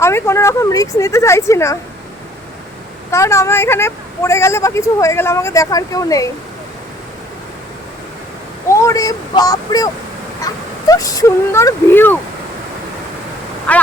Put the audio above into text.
আমি কোনো রকম রিস্ক নিতে চাইছি না, কারণ আমার এখানে পড়ে গেলে বা কিছু হয়ে গেলে আমাকে দেখার কেউ নেই। ওরে বাপরে, এত সুন্দর ভিউ। আর।